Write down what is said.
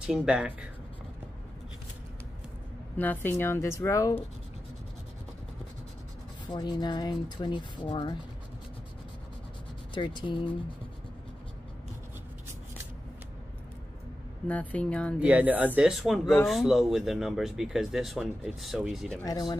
Back. Nothing on this row. 49, 24, 13. Nothing on this. Yeah, no, this one goes slow with the numbers because this one, it's so easy to miss. I don't want